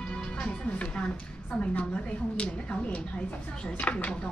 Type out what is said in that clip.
翻嚟新聞時間，10名男女被控2019年喺尖沙咀參與暴動。